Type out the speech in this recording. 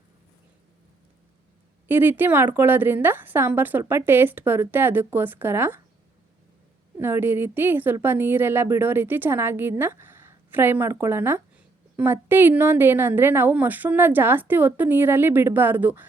ಈ ರೀತಿ ಮಾಡ್ಕೊಳ್ಳೋದ್ರಿಂದ ಸಾಂಬಾರು ಸ್ವಲ್ಪ ಟೇಸ್ಟ್ ಬರುತ್ತೆ, ಅದಕ್ಕೋಸ್ಕರ. ನೋಡಿ, ಈ ರೀತಿ ಸ್ವಲ್ಪ ನೀರೆಲ್ಲ ಬಿಡೋ ರೀತಿ ಚೆನ್ನಾಗಿ ಇದನ್ನ ಫ್ರೈ ಮಾಡ್ಕೊಳ್ಳೋಣ. ಮತ್ತು ಇನ್ನೊಂದು ಏನಂದರೆ, ನಾವು ಮಶ್ರೂಮ್ನ ಜಾಸ್ತಿ ಹೊತ್ತು ನೀರಲ್ಲಿ ಬಿಡಬಾರ್ದು.